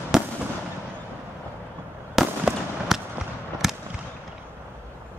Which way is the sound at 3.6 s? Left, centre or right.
Centre.